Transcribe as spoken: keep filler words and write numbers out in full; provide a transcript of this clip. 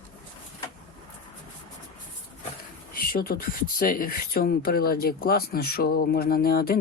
Що тут в, це, в цьому приладі класно, що можна не один.